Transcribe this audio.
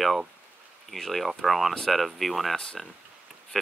Usually I'll throw on a set of V1S and